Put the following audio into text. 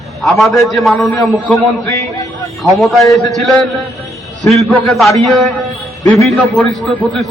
আমাদের যে মাননীয় মুখ্যমন্ত্রী ক্ষমতায় এসেছিলেন, শিল্পকে দাঁড়িয়ে বিভিন্ন।